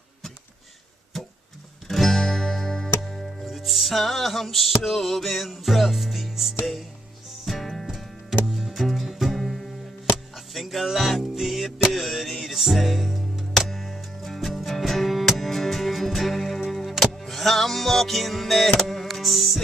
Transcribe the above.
3, 4. Well, the time's sure been rough these days. I think I lack the ability to say. I'm walking there.